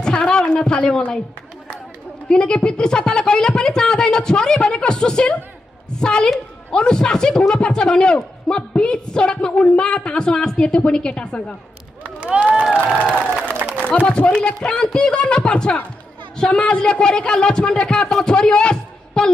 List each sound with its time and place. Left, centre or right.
0.0 s a woman's voice: centre
2.2 s a man's voice: centre
12.0 s run: right
13.0 s a woman's voice: left